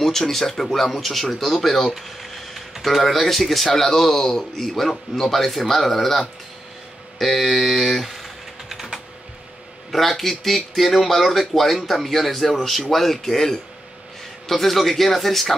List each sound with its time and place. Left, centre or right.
0.0 s speech: centre
7.2 s typing: centre
9.8 s speech: centre